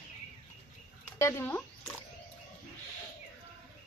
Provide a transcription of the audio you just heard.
দিয়ে দিমু।